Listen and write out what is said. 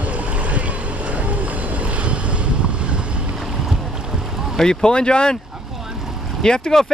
Are you pulling, John? I'm pulling. You have to go fast.